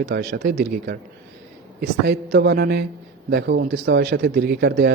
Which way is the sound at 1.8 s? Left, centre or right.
Right.